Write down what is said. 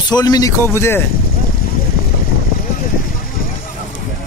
Сол минико буде.